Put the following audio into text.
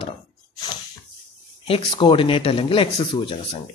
X coordinate അല്ലെങ്കിൽ X സൂചക സംഖ്യ.